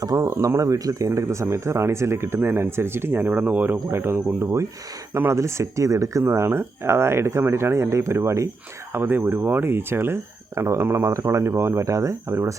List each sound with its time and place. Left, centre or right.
0.2 s speech: right
3.9 s speech: right
6.2 s speech: right
8.9 s speech: right